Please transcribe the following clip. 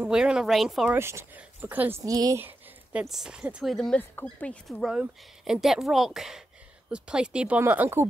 We're in a rainforest because, yeah, that's where the mythical beasts roam, and that rock was placed there by my Uncle.